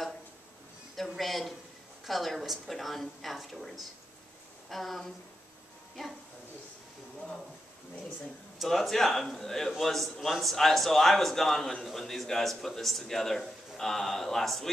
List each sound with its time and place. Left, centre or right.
0.9 s a sound: centre
2.0 s a man's voice: centre
8.6 s a man's voice: centre